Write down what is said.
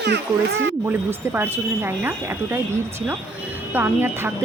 Click করেছি বলে বুঝতে পারছো কিনা জানি না, এতটাই ভিড় ছিল। তো আমি আর থাকতে